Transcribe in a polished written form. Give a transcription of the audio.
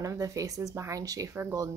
One of the faces behind Schaefer Golden.